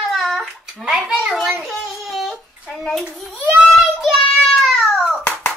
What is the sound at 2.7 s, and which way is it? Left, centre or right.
Hands, centre.